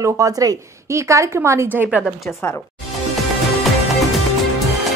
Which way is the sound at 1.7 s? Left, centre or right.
Right.